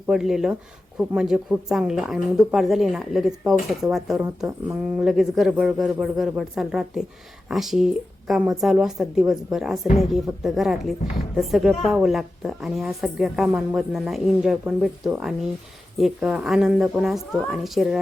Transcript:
पडलेलं खूप म्हणजे खूप चांगलं. आणि मग दुपार झाली ना, लगेच पावसाचं वातावरण होतं, मग लगेच गडबड गडबड गडबड चालू राहते. अशी कामं चालू असतात दिवसभर. असं नाही की फक्त घरातलीच, तर सगळं पाहावं लागतं. आणि ह्या सगळ्या कामांमधनं ना एन्जॉय पण भेटतो आणि एक आनंद पण असतो आणि शरीरात.